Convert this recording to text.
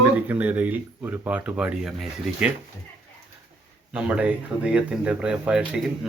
ഇരിക്കുന്ന ഇടയിൽ ഒരു പാട്ട് പാടിയ മേശിരിക്ക് നമ്മുടെ ഹൃദയത്തിന്റെ ഭാഷയിൽ.